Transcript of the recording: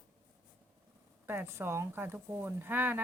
82ค่ะทุกคน5นะ